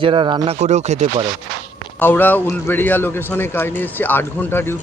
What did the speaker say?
যারা রান্না করেও খেতে পারো। হাওড়া উলুবেড়িয়া লোকেশনে কাজ নিয়ে এসেছি, 8 ঘন্টা ডিউটি।